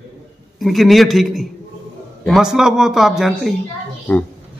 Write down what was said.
इनकी नीयत ठीक नहीं। मसला वो तो आप जानते ही।